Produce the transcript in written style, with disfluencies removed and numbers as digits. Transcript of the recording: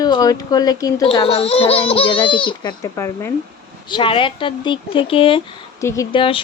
Wait করলে কিন্তু দালাল ছাড়াই নিজেরা টিকিট কাটতে পারবেন। 8:30টার দিক থেকে টিকিট দেওয়া।